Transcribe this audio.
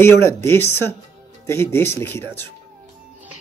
एउटा देश छ, त्यही देश लेखिरहेको छु।